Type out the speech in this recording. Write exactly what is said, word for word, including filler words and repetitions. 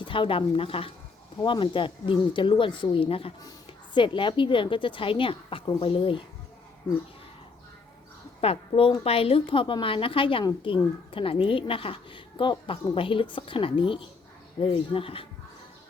เถ้าดำนะคะ เพราะว่ามันจะดินจะร่วนซุยนะคะ เสร็จแล้วพี่เดือนก็จะใช้เนี่ยปักลงไปเลย นี่ ปักลงไปลึกพอประมาณนะคะ อย่างกิ่งขนาดนี้นะคะ ก็ปักลงไปให้ลึกสักขนาดนี้ เลยนะคะ